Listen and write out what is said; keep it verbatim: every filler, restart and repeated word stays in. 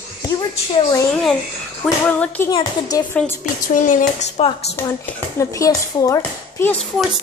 You were chilling and we were looking at the difference between an Xbox One and a P S four. P S four.